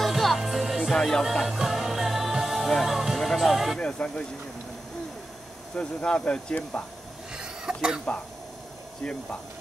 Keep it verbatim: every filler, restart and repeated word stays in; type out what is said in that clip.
这是他的腰带，对，有没有看到这边有三颗星星？有没有看到？这是他的肩膀，肩膀，肩膀。